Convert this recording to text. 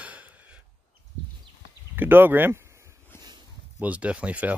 Good dog, Ram. Was definitely foul.